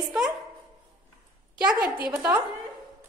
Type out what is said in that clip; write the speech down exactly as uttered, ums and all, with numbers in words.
इस पर क्या करती है बताओ?